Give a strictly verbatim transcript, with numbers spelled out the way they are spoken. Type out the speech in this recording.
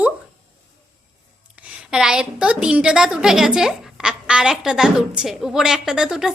রায়ের তো তিনটে দাঁত উঠে গেছে, আর একটা দাঁত উঠছে, উপরে একটা দাঁত উঠেছে।